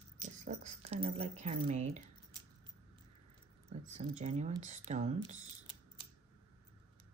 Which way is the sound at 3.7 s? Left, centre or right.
Right.